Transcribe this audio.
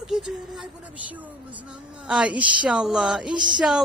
Gece ay buna bir şey olmasın Allah. Ay inşallah, inşallah.